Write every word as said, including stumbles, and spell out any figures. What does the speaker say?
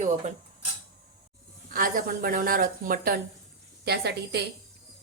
घेऊ आपण. आज आपण बनवणार आहोत मटण. त्यासाठी इथे.